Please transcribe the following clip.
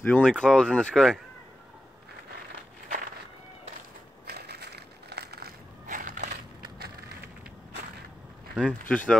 The only clouds in the sky. Just that